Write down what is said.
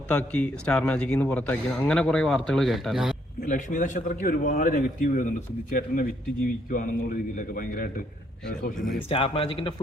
പുറത്താക്കി, സ്റ്റാർ മാജിക്കിൽ നിന്ന് പുറത്താക്കി, അങ്ങനെ കുറെ വാർത്തകൾ കേട്ടായിരുന്നു. ലക്ഷ്മി നക്ഷത്രയ്ക്ക് ഒരുപാട് നെഗറ്റീവ് വരുന്നുണ്ട്. സുധിച്ചേട്ടനെ വിറ്റ് ജീവിക്കുവാണെന്നുള്ള രീതിയിലൊക്കെ ഭയങ്കരമായിട്ട് social media. Star മാജിക്കിന്റെ.